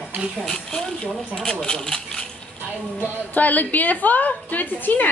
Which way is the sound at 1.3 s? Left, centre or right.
Centre.